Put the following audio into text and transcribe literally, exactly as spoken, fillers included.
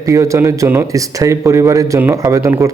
প্রিয়জনের জন্য স্থায়ী পরিবারের জন্য আবেদন করতে।